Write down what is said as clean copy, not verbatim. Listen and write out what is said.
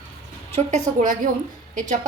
छोटासा गोळा घेऊन हे.